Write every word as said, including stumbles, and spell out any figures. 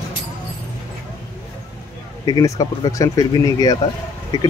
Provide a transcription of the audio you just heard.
लेकिन इसका प्रोडक्शन फिर भी नहीं गया था। लेकिन।